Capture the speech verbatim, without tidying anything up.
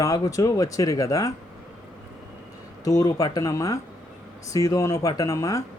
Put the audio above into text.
త్రాగుచు వచ్చిరి గదా. తూరు పట్టణమా, సీదోను పట్టణమా?